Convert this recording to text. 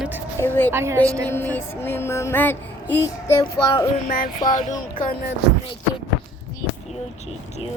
Evet, benim ismim Ömer. İlk defa Ömer Faruk kanalına gelip video çekiyorum.